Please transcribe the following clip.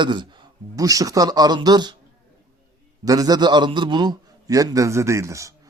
Bu şıktan arındır. Denizdedir, arındır bunu. Yani denizde değildir.